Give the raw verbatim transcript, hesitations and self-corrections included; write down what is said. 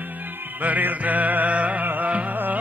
መሪር ነው።